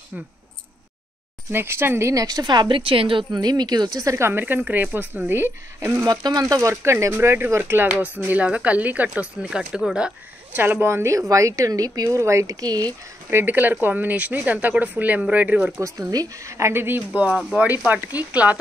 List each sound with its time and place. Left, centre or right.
1.5 s speech: right
2.1 s a woman's voice: right
3.3 s speech: right
4.3 s speech: right
6.0 s speech: right
6.7 s speech: right
8.3 s speech: centre
9.6 s speech: centre
10.5 s a woman's voice: right
12.2 s speech: right
13.3 s speech: right
15.8 s speech: right